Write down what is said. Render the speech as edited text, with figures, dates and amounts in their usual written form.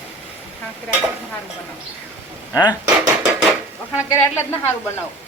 વખાણ કર્યા એટલે જ સારું બનાવો. હા. વખાણ કર્યા એટલે જ ના સારું બનાવો.